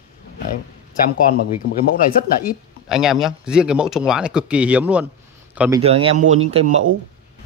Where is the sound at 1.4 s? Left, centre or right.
Left.